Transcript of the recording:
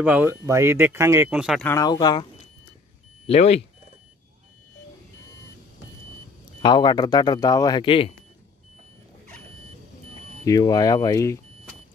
भाई देखेंगे कौन सा ठाणा होगा। ले वही आओगा, डरता डरता आवा है कि यो आया भाई।